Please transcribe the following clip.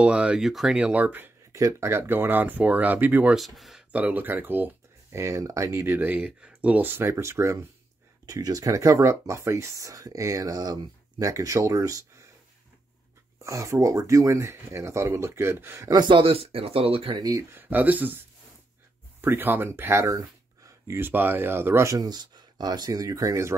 Ukrainian LARP kit I got going on for BBWars. Thought it would look kind of cool, and I needed a little sniper scrim to just kind of cover up my face and neck and shoulders for what we're doing, and I thought it would look good. And I saw this, and I thought it looked kind of neat. This is a pretty common pattern used by the Russians. I've seen the Ukrainians